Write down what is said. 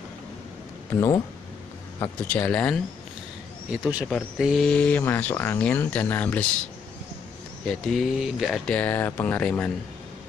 Penuh waktu jalan itu seperti masuk angin dan ambles. Jadi nggak ada pengereman.